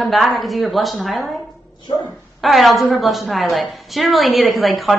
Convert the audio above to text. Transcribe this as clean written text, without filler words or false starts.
Come back, I could do your blush and highlight? Sure. All right, I'll do her blush and highlight. She didn't really need it because I